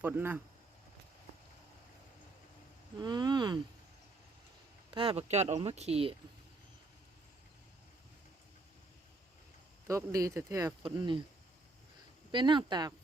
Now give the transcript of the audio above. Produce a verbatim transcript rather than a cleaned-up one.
ฝนนะ อืม ถ้าบักจอดออกมาขี่ ตกดีแต่แท้ฝนนี่ เป็นนั่งตาก